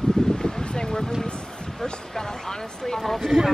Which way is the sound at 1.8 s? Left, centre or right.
Centre.